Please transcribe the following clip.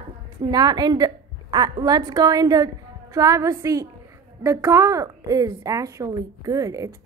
Not in the. Let's go in the driver's seat. The car is actually good. It's